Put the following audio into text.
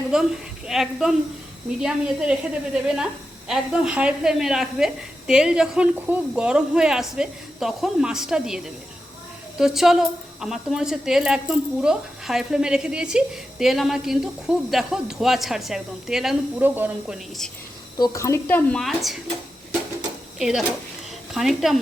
একদম একদম মিডিয়াম ইয়েতে রেখে দেবে, দেবে না, একদম হাই ফ্লেমে রাখবে। তেল যখন খুব গরম হয়ে আসবে তখন মাছটা দিয়ে দেবে। তো চলো, আমার তো মনে হচ্ছে তেল একদম পুরো হাই ফ্লেমে রেখে দিয়েছি। তেল আমার কিন্তু খুব দেখো ধোয়া ছাড়ছে, একদম তেল একদম পুরো গরম করে নিয়েছি। তো খানিকটা মাছ, এই দেখো খানিকটা।